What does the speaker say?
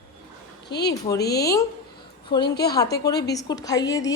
কি ফড়িং, ফড়িংকে হাতে করে বিস্কুট খাইয়ে দিয়ে।